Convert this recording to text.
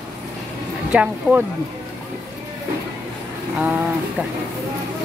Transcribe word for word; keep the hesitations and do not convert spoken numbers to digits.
Junk food. Ah,